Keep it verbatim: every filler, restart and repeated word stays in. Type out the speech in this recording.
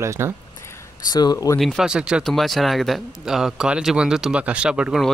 ಕಾಲೇಜ್ನ. So ಒಂದು infrastructure ತುಂಬ ಚೆನ್ನಾಗಿದೆ. ಕಾಲೇಜಿಗೆ ಬಂದು ತುಂಬ ಕಷ್ಟಪಟ್ಕೊಂಡು.